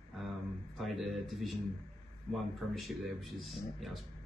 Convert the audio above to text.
Played a Division 1 premiership there, which is, you know, I was